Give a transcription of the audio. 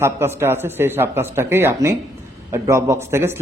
সাবকাস্টটা আছে সেই সাবকাস্টটাকেই আপনি ড্রপবক্স থেকে।